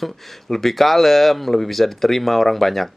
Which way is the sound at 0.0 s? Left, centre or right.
Centre.